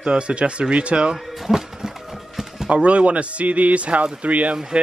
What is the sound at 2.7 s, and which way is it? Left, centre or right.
Speech, right.